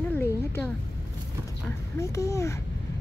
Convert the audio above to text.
Nó liền hết trơn. Mấy cái.